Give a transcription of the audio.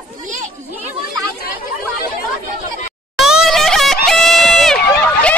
ये वो लाइन है।